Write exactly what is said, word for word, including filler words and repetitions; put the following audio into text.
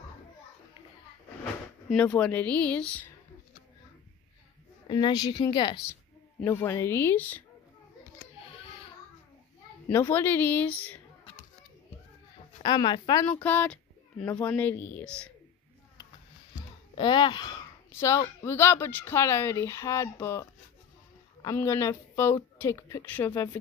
Another one of these. And as you can guess, another one of these. Another one of these. And my final card, another one of these. Yeah. So, we got a bunch of cards I already had, but I'm gonna photo take a picture of every